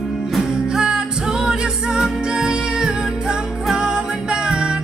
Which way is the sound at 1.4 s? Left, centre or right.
Centre.